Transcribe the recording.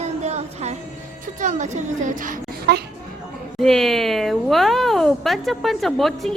하는데요. 잘 초점 맞춰주세요. 잘. 네, 와우, 반짝반짝 멋진.